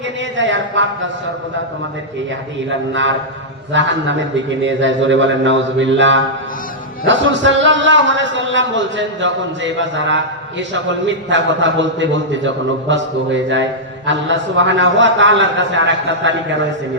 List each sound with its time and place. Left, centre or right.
0.3 s speech: right
2.6 s speech: right